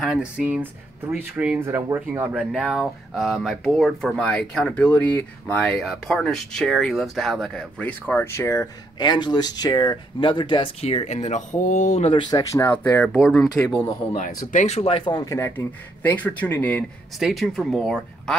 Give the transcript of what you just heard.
Behind the scenes, three screens that I'm working on right now, my board for my accountability, my partner's chair, he loves to have like a race car chair, Angela's chair, another desk here, and then a whole another section out there, boardroom table, and the whole nine. So thanks for LifeFall and connecting. Thanks for tuning in. Stay tuned for more.